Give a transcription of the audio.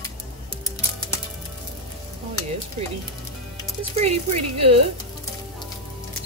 Oh yeah, it's pretty. It's pretty good.